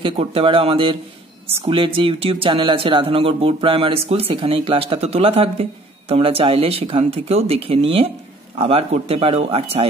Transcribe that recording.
করতে পারো। আমাদের স্কুলের যে ইউটিউব চ্যানেল আছে রাধানগর board primary school, সেখানে এই ক্লাসটা তো তোলা থাকবে, তোমরা চাইলে সেখান থেকেও দেখে নিয়ে আবার করতে পারো। আর চাইলে